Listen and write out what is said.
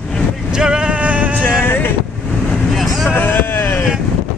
Jerry! Jerry? Yes. Hey.